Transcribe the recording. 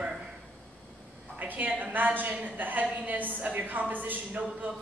I can't imagine the heaviness of your composition notebook.